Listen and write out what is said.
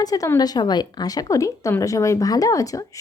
আছো তোমরা সবাই? আশা করি তোমরা সবাই ভালো আছো।